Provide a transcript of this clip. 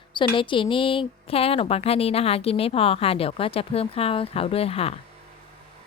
ส่วนเดจินี่แค่ขนมปังแค่นี้นะคะ กินไม่พอค่ะ เดี๋ยวก็จะเพิ่มข้าวให้เขาด้วยค่ะ